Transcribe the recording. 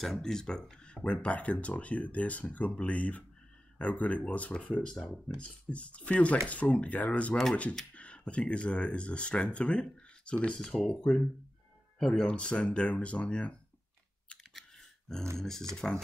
70s, but went back and sort of heard this and couldn't believe how good it was for a first album. It feels like it's thrown together as well, which I think is the strength of it. So this is Hawkwind. Hurry On Sundown is on here. And this is a fantastic.